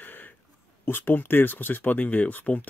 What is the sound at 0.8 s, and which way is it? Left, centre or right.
Speech, left.